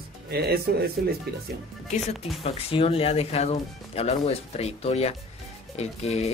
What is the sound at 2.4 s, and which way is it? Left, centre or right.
Speech, left.